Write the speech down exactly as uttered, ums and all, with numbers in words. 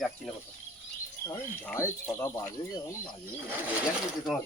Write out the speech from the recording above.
যাচ্ছি না কোথাও। আরে যাই, ছটা বাজে, এখন বাজেনি। বোঝাচ্ছি তো তোমাকে।